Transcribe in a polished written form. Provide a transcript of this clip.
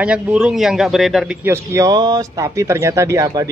Banyak burung yang nggak beredar di kios-kios, tapi ternyata diabadikan.